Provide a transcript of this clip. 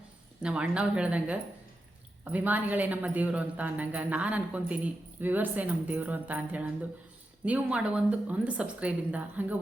ನಮ್ಮ ಅಣ್ಣವ್ರು ಹೇಳ್ದಂಗೆ ಅಭಿಮಾನಿಗಳೇ ನಮ್ಮ ದೇವರು ಅಂತ ಅನ್ನಂಗೆ ನಾನು ಅನ್ಕೊತೀನಿ, ವ್ಯೂವರ್ಸೇ ನಮ್ಮ ದೇವರು ಅಂತ ಅಂತ ಹೇಳಂದು. ನೀವು ಮಾಡೋ ಒಂದು ಒಂದು ಸಬ್ಸ್ಕ್ರೈಬಿಂದ ಹಂಗೆ.